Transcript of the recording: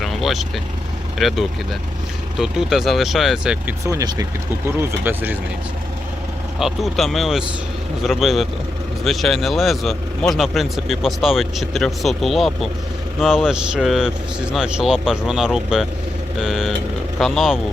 Бачите, рядок іде. То тут залишається як під соняшник, під кукурудзу, без різниці. А тут ми ось зробили звичайне лезо. Можна, в принципі, поставити 400 лапу. Ну, але ж всі знають, що лапа ж вона робить канаву.